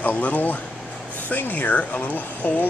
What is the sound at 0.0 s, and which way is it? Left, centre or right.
Speech, left.